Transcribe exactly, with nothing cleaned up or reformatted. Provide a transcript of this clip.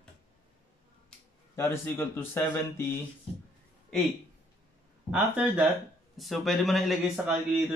That is equal to seventy-eight. After that, so pwede mo na ilagay sa calculator.